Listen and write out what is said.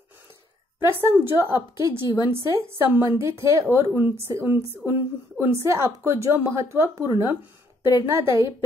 प्रसंग जो आपके जीवन से संबंधित है और उनसे आपको जो महत्वपूर्ण प्रेरणादायी।